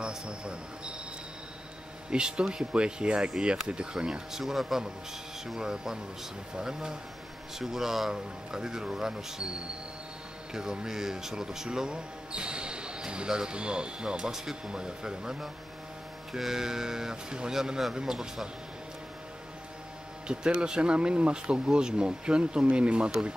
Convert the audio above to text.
Στον F1. Οι στόχοι που έχει η ΑΕΚ για αυτή τη χρονιά; Σίγουρα επάνωδος. Σίγουρα επάνωδος στην F1. Σίγουρα καλύτερη οργάνωση και δομή σε όλο το σύλλογο. Μιλάω για το τμήμα μπάσκετ που με ενδιαφέρει εμένα και αυτή η χρονιά είναι ένα βήμα μπροστά. Και τέλος, ένα μήνυμα στον κόσμο. Ποιο είναι το μήνυμα το δικό